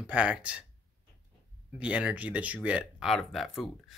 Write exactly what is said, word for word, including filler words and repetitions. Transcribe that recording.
Impact the energy that you get out of that food.